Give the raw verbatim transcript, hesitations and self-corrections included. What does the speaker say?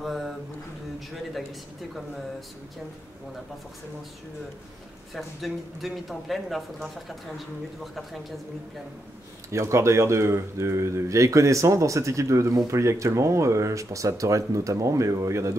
Beaucoup de duels et d'agressivité comme ce week-end où on n'a pas forcément su faire deux mi-temps pleines. Là, il faudra faire quatre-vingt-dix minutes, voire quatre-vingt-quinze minutes pleines. Il y a encore d'ailleurs de, de, de vieilles connaissances dans cette équipe de, de Montpellier actuellement. Euh, je pense à Torrent notamment, mais euh, il y en a d'autres.